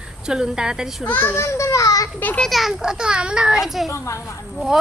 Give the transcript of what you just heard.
চলুন তাড়াতাড়ি শুরু করি। বন্ধুরা, দেখে যান কত আমরা হয়েছে।